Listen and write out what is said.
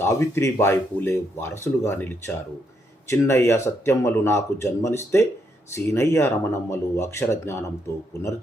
సావిత్రిబాయి పూలే వారసులుగా నిలిచారు. చిన్నయ్య సత్యమ్మలు నాకు జన్మనిస్తే, సీనయ్య రమణమ్మలు అక్షర జ్ఞానంతో.